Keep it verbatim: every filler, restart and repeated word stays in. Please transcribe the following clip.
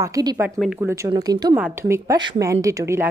বাকি ডিপার্টমেন্টগুলোর জন্য কিন্তু মাধ্যমিক পাস ম্যান্ডেটরি।